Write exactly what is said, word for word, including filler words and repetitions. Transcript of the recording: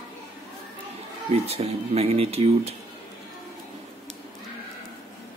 which have magnitude.